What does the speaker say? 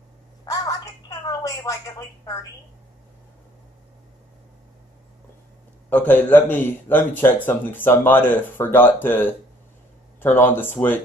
I think generally like at least 30. Okay, let me check something because I might have forgot to turn on the switch.